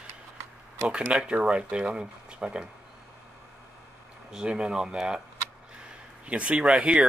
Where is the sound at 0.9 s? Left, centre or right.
Right.